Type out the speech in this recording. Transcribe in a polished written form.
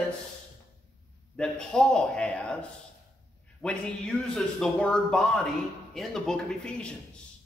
That Paul has when he uses the word body in the book of Ephesians.